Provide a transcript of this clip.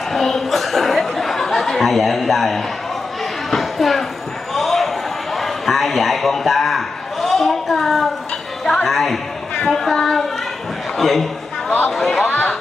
Ai dạy con ta vậy? Ai dạy con ta? Dạ con. Ai? Dạ con. Cái gì?